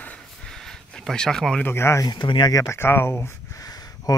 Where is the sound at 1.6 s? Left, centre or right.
Left.